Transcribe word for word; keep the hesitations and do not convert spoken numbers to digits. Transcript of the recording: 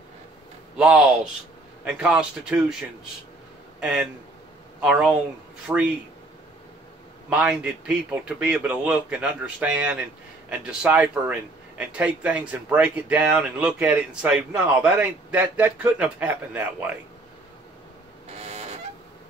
Laws and constitutions and our own free-minded people to be able to look and understand and, and decipher and, and take things and break it down and look at it and say, no, that ain't, that, that couldn't have happened that way.